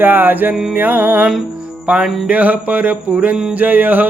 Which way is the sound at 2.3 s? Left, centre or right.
Right.